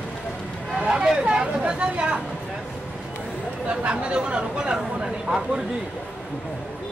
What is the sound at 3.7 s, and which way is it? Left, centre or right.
Speech, right.